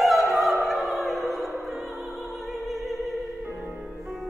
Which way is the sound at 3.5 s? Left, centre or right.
Centre.